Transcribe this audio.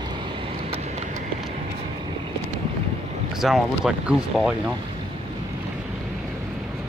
Because I don't want to look like a goofball, you know.